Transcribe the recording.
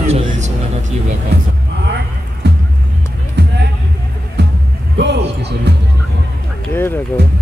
Cserélőzónának hívják. There they go.